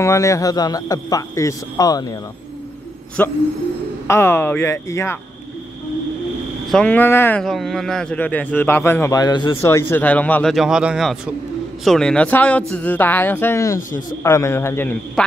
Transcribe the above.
我联合长的112年了，12月1号，松安南16点48分，从8就是说一次台东发的电话东要出树林的超有自治大洋三星12门3.08。